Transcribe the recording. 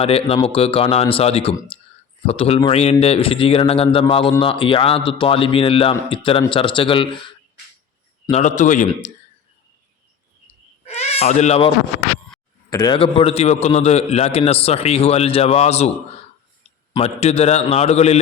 നമുക്ക് കാണാൻ സാധിക്കും. ഫത്ഹുൽ മുഈനിന്റെ വിശദീകരണ ഗ്രന്ഥമാകുന്ന ഇആനത്തു ത്വാലിബീനെല്ലാം ഇത്തരം ചർച്ചകൾ നടത്തുകയും അതിൽ അവർ രേഖപ്പെടുത്തി വെക്കുന്നത് ലാക്കിൻ അസ്സഹീഹു അൽ ജവാസു, മറ്റിതര നാടുകളിലെ.